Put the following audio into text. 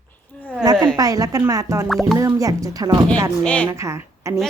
รักกันไปรักกันมาตอนนี้เริ่มอยากจะทะเลาะกันแล้วนะคะ อันนี้